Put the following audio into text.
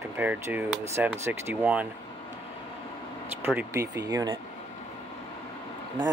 Compared to the 761. It's a pretty beefy unit. And that